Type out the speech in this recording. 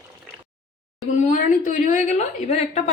বেগুন মহারানি তৈরি হয়ে গেল। এবার একটা